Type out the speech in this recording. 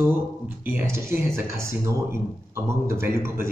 So it actually has a casino in among the value proposition.